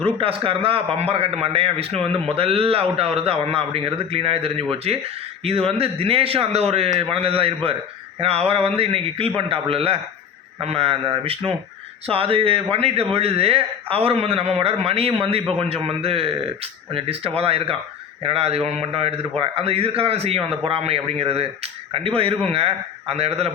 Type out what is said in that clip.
Group டாஸ்க்காக இருந்தால் பம்பரக்கட்டு மண்டையன் விஷ்ணு வந்து முதல்ல அவுட் ஆகுறது அவன் தான் அப்படிங்கிறது க்ளீனாகவே தெரிஞ்சு போச்சு. இது வந்து தினேஷும் அந்த ஒரு மனநிலை தான் இருப்பார். ஏன்னா அவரை வந்து இன்றைக்கி கில் பண்ணிட்டாப்புல நம்ம அந்த விஷ்ணு. ஸோ அது பண்ணிட்ட பொழுது அவரும் வந்து நம்ப மாட்டார். மணியும் வந்து இப்போ கொஞ்சம் வந்து கொஞ்சம் டிஸ்டர்பாக தான் இருக்கான். என்னடா அது இவன் மட்டும் எடுத்துகிட்டு போகிறான், அந்த இருக்க தானே செய்யும் அந்த பொறாமை அப்படிங்கிறது கண்டிப்பாக இருக்குங்க அந்த இடத்துல.